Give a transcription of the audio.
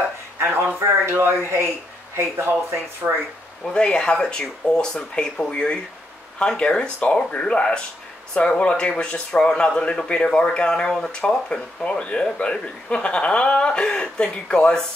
And on very low heat, heat the whole thing through. Well, there you have it, you awesome people, you. Hungarian style goulash. So all I did was just throw another little bit of oregano on the top and oh yeah, baby. Thank you guys.